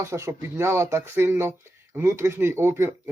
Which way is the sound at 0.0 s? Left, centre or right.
Right.